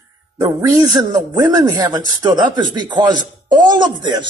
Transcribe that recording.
The reason the women haven't stood up is because all of this